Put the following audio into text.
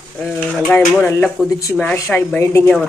வெங்காயமும் நல்லா கொதிச்சு மேஷ் ஆகி பைண்டிங்காக வரும்.